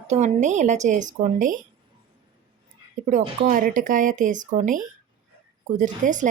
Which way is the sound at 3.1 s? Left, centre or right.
Right.